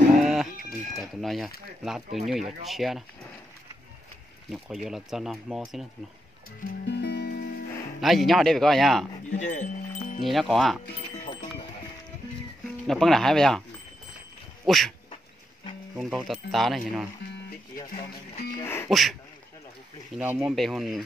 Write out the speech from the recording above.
Tsoom phooj ywg sawv daws, tus no yog lab tus nyuj yuav tshiab na. Nyuam qhuav yuav los txog nag hmo xwb na tus no. Lab yim nyob hauv dej pem ko yog? Yim nyob ko. No peeb nram haib yog? Ua, zoo nraug tas tas na yog no. Ua, no muab npe hu.